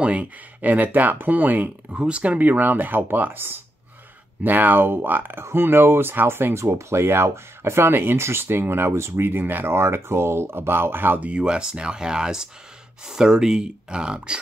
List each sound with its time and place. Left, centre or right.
0.0 s speech: right
2.0 s speech: right
5.4 s speech: right
11.1 s speech: right